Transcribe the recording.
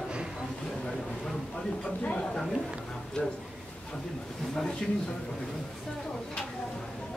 अझै माथि जाने, अझै माथि सिलिङसम्म।